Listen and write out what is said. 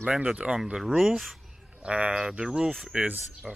Landed on the roof. The roof is